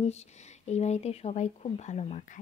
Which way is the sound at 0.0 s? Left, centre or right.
Left.